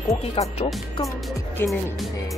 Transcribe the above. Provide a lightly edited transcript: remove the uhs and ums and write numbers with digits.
고기가 조금 있기는 있네.